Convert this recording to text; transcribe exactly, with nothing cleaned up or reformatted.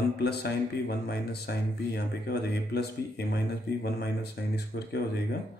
One plus sine B one minus sine B, यहाँ पे क्या हो जाएगा a plus b a minus b one minus sine square क्या हो जाएगा।